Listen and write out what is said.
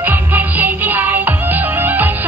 看看谁厉害。